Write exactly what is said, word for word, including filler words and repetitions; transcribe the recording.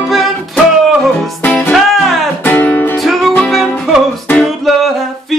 Whipping post, tied to the whipping post. Good Lord, I feel.